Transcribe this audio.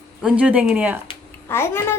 കുഞ്ചു, ഇതെങ്ങനെയാ? അതിങ്ങനെ.